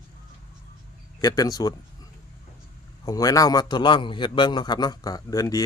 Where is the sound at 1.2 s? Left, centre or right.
Centre.